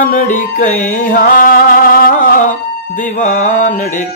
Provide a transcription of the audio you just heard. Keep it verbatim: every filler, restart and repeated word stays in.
कहीं दीवानड़ी।